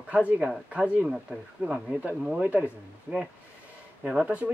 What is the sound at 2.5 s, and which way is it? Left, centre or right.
Speech, right.